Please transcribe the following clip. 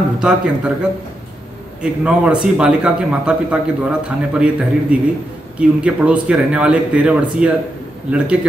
भूता के अंतर्गत एक 9 वर्षीय बालिका के माता पिता के द्वारा थाने पर यह तहरीर दी गई कि उनके पड़ोस के रहने वाले एक 13 वर्षीय लड़के के।